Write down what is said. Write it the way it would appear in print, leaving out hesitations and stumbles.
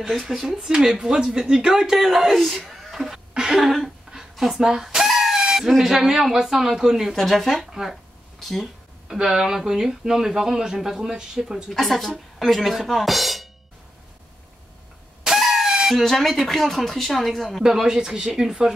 L'expression? Si, mais pourquoi tu fais des quand quel âge? On se marre. Je n'ai jamais embrassé un inconnu. T'as déjà fait? Ouais. Qui? Bah, un inconnu. Non, mais par contre, moi j'aime pas trop m'afficher pour les trucs comme ça. Ah, ça filme? Ah, mais je le mettrai pas, hein. Je n'ai jamais été prise en train de tricher un examen. Bah, moi j'ai triché une fois.